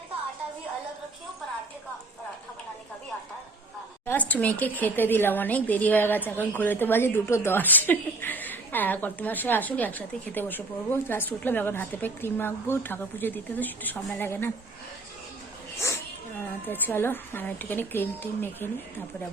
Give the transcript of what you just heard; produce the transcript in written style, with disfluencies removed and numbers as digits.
का आटा भी अलग रखी हूँ, पराठे का पराठा बनाने का भी आटा। জাস্ট মেয়েকে খেতে দিলাম, অনেক দেরি হয়ে গেছে, এখন ঘুরেতে বাজে 2:10। হ্যাঁ, কর্তমাসে আসুক, একসাথে খেতে বসে পড়বো। জাস্ট উঠলাম, এখন হাতে পায়ে ক্রিম মাখবো, ঠাকুর পুজো দিতে তো সেটা সময় লাগে না। তো চলো আমি একটুখানি ক্রিম টিম মেখে নিই, তারপরে।